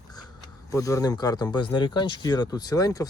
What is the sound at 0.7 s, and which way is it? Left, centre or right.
Speech, centre.